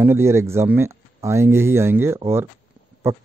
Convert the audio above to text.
Final year exam में आएंगे ही आएंगे और पक्का।